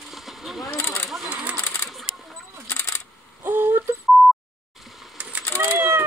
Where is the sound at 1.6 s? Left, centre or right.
Left.